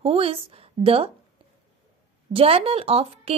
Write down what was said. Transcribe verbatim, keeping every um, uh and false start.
Who is the General of King?